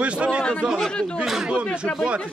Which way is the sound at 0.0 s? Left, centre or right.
Right.